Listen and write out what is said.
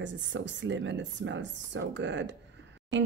Because it's so slim and it smells so good. In